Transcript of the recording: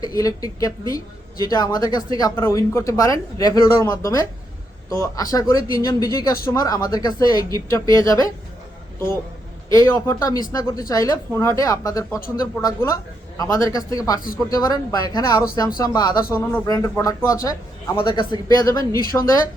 Electric কেতলি, যেটা আমাদের কাছ থেকে আপনারা উইন করতে পারেন রেফেল ড্রর মাধ্যমে। তো আশা করি তিনজন বিজয়ী কাস্টমার আমাদের কাছে এই গিফটটা পেয়ে যাবে। তো এই অফারটা মিস না করতে চাইলে ফোনহাটে আপনাদের পছন্দের প্রোডাক্টগুলো আমাদের কাছ থেকে পারচেস করতে পারেন, বা এখানে আরও স্যামসাং বা আদার্স অন্যান্য ব্র্যান্ডের প্রোডাক্টও আছে, আমাদের কাছ থেকে পেয়ে যাবেন নিঃসন্দেহে।